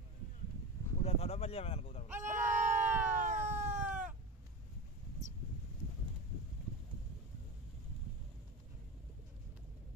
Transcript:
اُݙے تھوڑا بلے ویندن کبوتر۔